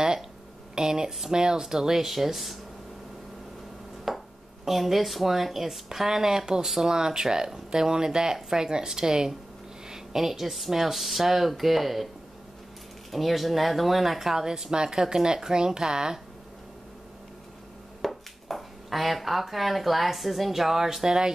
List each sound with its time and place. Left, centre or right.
0.7 s speech: centre
4.1 s a sound: centre
4.6 s speech: centre
13.1 s speech: centre
18.0 s speech: centre